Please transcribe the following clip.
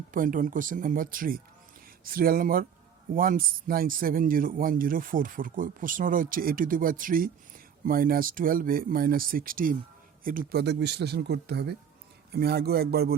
8.1 question number 3, serial number 19701044। প্রশ্নটা হচ্ছে a to the power 3 minus 12 a minus 16, এর উৎপাদক বিশ্লেষণ করতে হবে। আমি আগেও একবার।